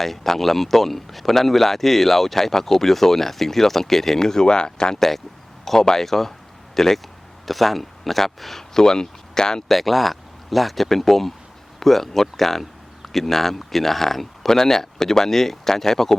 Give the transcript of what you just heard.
ทางลำต้น เพราะฉะนั้นเวลาที่เราใช้พาโคบิโซเนี่ยสิ่งที่เราสังเกตเห็นก็คือว่าการแตกข้อใบเขาจะเล็กจะสั้นนะครับ ส่วนการแตกรากรากจะเป็นปมเพื่องดการกินน้ำกินอาหาร เพราะฉะนั้นเนี่ยปัจจุบันนี้การใช้พาโค